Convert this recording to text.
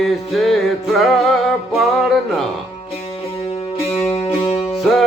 ક્ષેત્ર પાળના.